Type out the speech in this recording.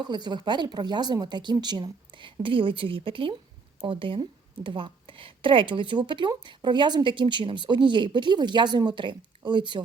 Лицьових петель пров'язуємо таким чином. Дві лицьові петлі, 1, 2. Третю лицьову петлю пров'язуємо таким чином. З однієї петлі вив'язуємо 3. Лицьова.